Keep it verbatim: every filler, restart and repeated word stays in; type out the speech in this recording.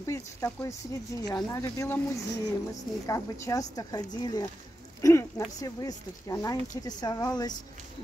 Быть в такой среде. Она любила музеи, мы с ней как бы часто ходили на все выставки. Она интересовалась.